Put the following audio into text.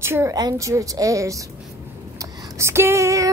Your entrance is scary.